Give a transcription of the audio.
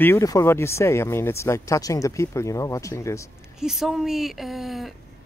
Beautiful what you say. I mean, it's like touching the people, watching this. He saw me.